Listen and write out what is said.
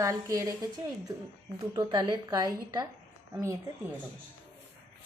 তাল কেয়ে রেখেছি, এই দুটো তালের কাইটা আমি এতে দিয়ে দেবো।